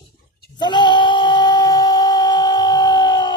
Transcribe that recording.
Salam.